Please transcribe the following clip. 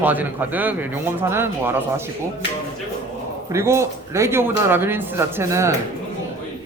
좋아지는 카드, 그리고 용검사는 뭐 알아서 하시고, 그리고 Lady of the Labyrinth 자체는.